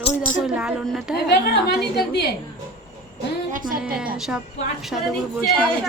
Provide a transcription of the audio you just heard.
ওই দেখো লাল ওড়নাটা মাথায় দেবো। মানে সব সাধুগুরু বৈষ্ণব।